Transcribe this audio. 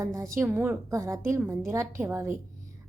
गंधाचे मूळ घरातील मंदिरात ठेवावे.